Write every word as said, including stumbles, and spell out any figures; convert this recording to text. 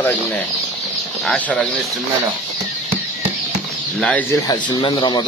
جنيه، عشرة جنيه السمان اهو. اللي عايز يلحق سمان رمضان.